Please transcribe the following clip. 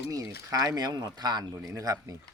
มีขายแมวหนอดทานพวกนี้นะครับนี่